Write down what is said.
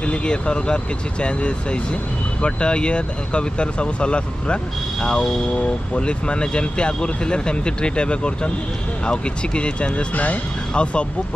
କି ଏ ସରକାର କିଛି ଚେଞ୍ଜେସ୍ ହେଇଛି, ବଟ୍ ଇଏ ଏଙ୍କ ଭିତରେ ସବୁ ସଲାସୁତୁରା। ଆଉ ପୋଲିସ ମାନେ ଯେମିତି ଆଗରୁ ଥିଲେ, ସେମିତି ଟ୍ରିଟ୍ ଏବେ କରୁଛନ୍ତି, ଆଉ କିଛି କିଛି ଚେଞ୍ଜେସ୍ ନାହିଁ। ଆଉ ସବୁ।